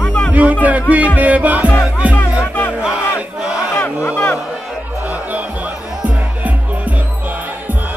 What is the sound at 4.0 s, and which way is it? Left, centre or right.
Speech, left.